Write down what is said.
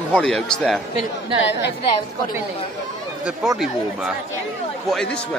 Hollyoaks there? No, over there with the body warmer. The body warmer? Yeah. What, in this weather?